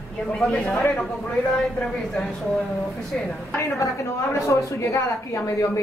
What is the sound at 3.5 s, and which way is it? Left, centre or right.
A woman's voice, left.